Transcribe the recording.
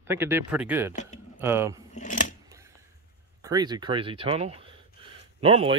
I think it did pretty good. Crazy, crazy tunnel. Normally,